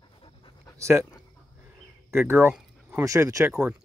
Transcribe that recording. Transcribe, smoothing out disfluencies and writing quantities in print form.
Sit. Good girl. I'm gonna show you the check cord.